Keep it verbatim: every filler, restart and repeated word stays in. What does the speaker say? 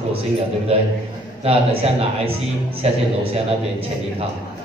高兴了，对不对？那等下拿 I C 下去楼下那边签一号。